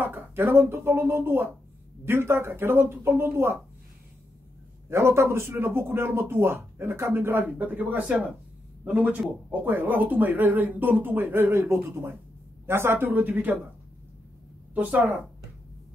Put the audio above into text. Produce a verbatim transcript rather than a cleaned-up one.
Kena gon totolo non dua. Diltaka kena gon totolo non dua. Elo tabu na sule na buku na elo matua. Ena kami gravi bete ke bagasenga. Na numa chigo. O koe la tu mai rei rei ndonu tu mai rei rei lotu tu mai. Ya sa tu roti bikenda. To sara.